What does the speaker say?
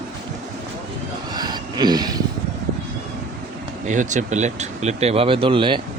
এই হচ্ছে প্লেট। প্লেটটা এভাবে ধরলে।